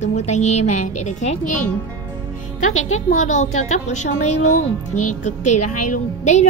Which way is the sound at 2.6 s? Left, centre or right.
Left.